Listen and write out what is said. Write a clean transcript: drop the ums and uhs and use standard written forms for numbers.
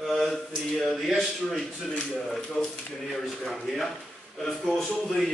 The estuary to the Gulf of Guinea is down here, and of course all the